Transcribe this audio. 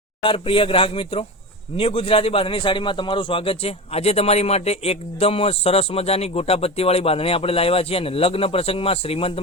નમસ્કાર પ્રિય ગ્રાહક મિત્રો, ન્યૂ ગુજરાતી બાંધણી સાડીમાં તમારું સ્વાગત છે. આજે તમારી માટે એકદમ સરસ મજાની ગોટાપત્તીવાળી બાંધણી આપણે લાવ્યા છીએ અને લગ્ન પ્રસંગમાં શ્રીમંત.